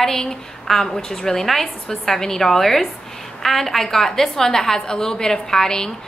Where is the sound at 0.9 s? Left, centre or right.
Centre.